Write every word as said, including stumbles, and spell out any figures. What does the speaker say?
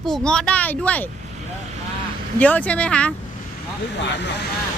ปลูกเงาะได้ด้วย เยอะมาก เยอะใช่ไหมคะ เงาะหวานเยอะมาก